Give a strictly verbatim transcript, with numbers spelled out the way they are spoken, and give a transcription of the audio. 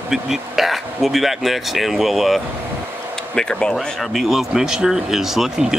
Ah, we'll be back next, and we'll uh, make our balls. All right, our meatloaf mixture is looking good.